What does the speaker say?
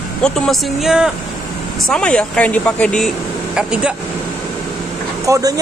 Untuk mesinnya sama ya kayak yang dipakai di R3. Kodenya